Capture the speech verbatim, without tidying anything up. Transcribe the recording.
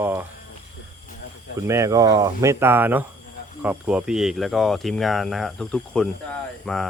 คุณแม่ก็เมตตาเนาะ ครอบครัวพี่เอกแล้วก็ทีมงานนะฮะทุกๆ คน มา